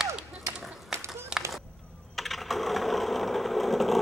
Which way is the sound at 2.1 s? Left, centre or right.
Centre.